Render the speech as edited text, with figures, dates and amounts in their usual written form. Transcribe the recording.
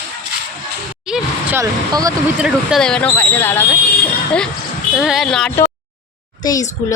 চল, ওকে তো ভিতরে ঢুকতে দেবে না, বাইরে দাঁড়াবে। হ্যাঁ, নাটক। তো স্কুলে।